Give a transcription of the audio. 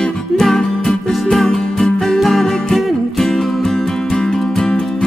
Now there's not a lot I can do.